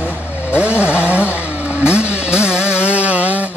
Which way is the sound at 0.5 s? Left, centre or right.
Centre.